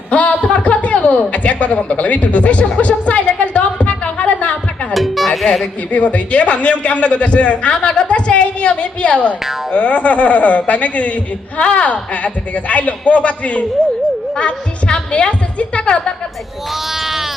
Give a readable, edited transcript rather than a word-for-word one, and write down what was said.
হ্যাঁ, তোমার ক্ষতি হবো। আচ্ছা, একবার বন্ধ করলাম, একটু একটু। কুসুম কুসুম চাইলে কাল দম থাকা হারে না থাকা হারে। আরে আরে, কি বিপদ, কে বা নিয়ম কেমন গো দেশে? আমাকে দেশে এই নিয়মে বিয়া হয়। ও, তাই নাকি? হ্যাঁ। আচ্ছা ঠিক আছে, আইলো কো পাত্রী? পাত্রী সামনে আছে, চিন্তা করার দরকার নাই।